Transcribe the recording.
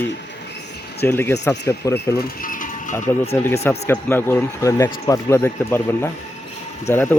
চ্যানেলটিকে সাবস্ক্রাইব করে ফেলুন। আপনারা যদি চ্যানেলটিকে সাবস্ক্রাইব না করুন তাহলে নেক্সট পার্টগুলো দেখতে পারবেন না। যারা এত।